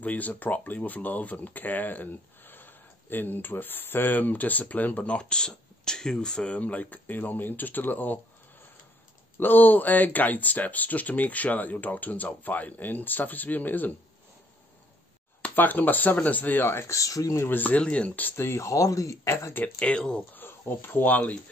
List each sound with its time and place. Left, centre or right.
0.0 s speech: left
9.4 s speech: left
15.5 s speech: left
16.8 s speech: left
17.5 s speech: left
17.8 s speech: left
18.3 s speech: left
19.8 s speech: left
20.3 s speech: left